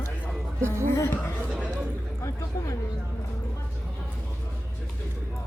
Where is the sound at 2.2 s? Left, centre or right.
Left.